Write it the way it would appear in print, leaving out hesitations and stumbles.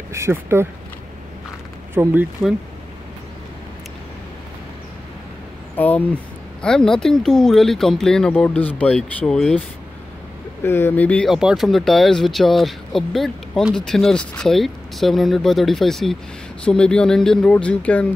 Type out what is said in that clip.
Shifter from Btwin. I have nothing to really complain about this bike. So if maybe apart from the tires, which are a bit on the thinner side, 700 by 35C, so maybe on Indian roads you can